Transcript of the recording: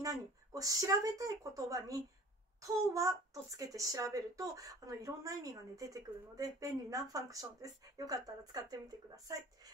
々、こう調べたい言葉にとはとつけて調べると、いろんな意味がね、出てくるので、便利な function です。よかったら使ってみてください。